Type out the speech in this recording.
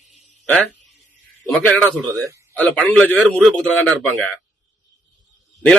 மக்கள் என்னடா சொல்றது? அதுல 12 லட்சம் பேர் முருகன் பக்கத்துல தான்டா இருப்பாங்க. நீ.